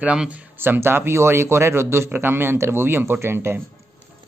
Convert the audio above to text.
समतापी और एक और है रुद्धोष्म प्रक्रम में अंतर, वो भी इंपॉर्टेंट है।